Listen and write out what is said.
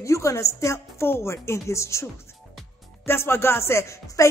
You're going to step forward in his truth. That's why God said, faith.